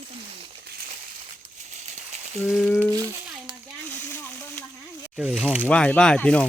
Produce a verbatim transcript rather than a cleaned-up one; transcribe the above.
เออ ไหลมากย่างให้พี่น้องเบิ่งละฮะ เจยห้องไหว้บ้ายพี่น้อง.